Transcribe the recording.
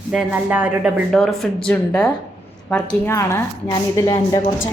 ഇത് നല്ല ഒരു ഡബിൾ ഡോർ ഫ്രിഡ്ജുണ്ട്, വർക്കിംഗ് ആണ്. ഞാനിതിൽ എന്റെ കുറച്ച്